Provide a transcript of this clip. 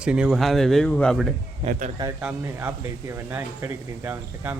ને એવું હાવે વેવું આપણે. અત્યારે કાંઈ કામ નહીં આપણે, હવે નાઈન કરી કરીને જવાનું છે કામ.